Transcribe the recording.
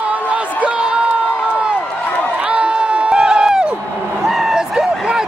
Let's go! Oh! Let's go,